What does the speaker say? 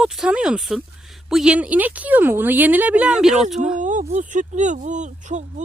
Otu tanıyor musun? Bu inek yiyor mu bunu? Yenilebilen bir ot mu? Bu sütlü, bu çok bu.